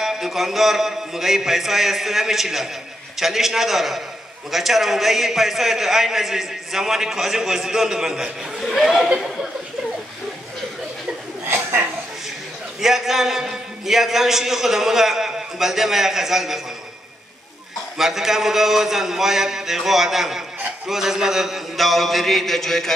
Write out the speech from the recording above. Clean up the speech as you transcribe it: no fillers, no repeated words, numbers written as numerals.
دکاندار موگه ای پیسای از تو نمیچله، چلیش نداره. موگه چرا؟ موگه ای پیسای تو عین از زمان کاظم گوزیدون منده. یک زن شوی خود موگه بلده ما یک غزل بخوان. مرتکه موگه او زن، ما یک دیگه آدم روز از ما د آودری، د جوی.